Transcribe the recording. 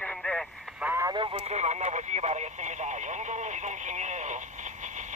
많은 분들 만나보시기 바라겠습니다. 영동으로 이동 중이에요.